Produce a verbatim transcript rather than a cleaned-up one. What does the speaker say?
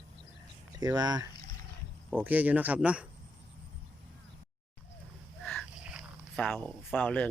ถือว่า โอเคอยู่เนาะครับเนาะ ฝ่าวฝ่าวเรื่อง